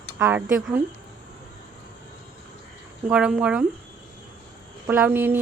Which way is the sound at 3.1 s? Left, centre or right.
Centre.